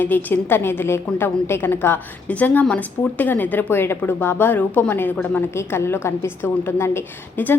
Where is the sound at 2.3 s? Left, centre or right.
Centre.